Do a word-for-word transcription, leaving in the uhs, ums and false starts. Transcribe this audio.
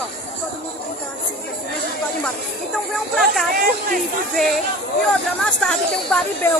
Todo mundo brincando assim, aqui, a gente pode ir embora. Então venham pra cá curtir, viver. E outra, mais tarde tem um baribeu.